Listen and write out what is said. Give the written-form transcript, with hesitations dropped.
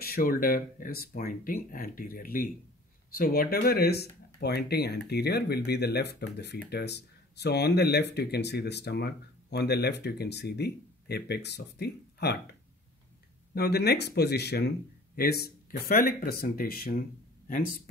Shoulder is pointing anteriorly. So whatever is pointing anterior will be the left of the fetus. So on the left you can see the stomach, on the left you can see the apex of the heart. Now the next position is cephalic presentation and spine.